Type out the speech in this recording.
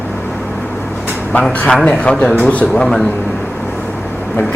บางครั้งเนี่ยเขาจะรู้สึกว่ามัน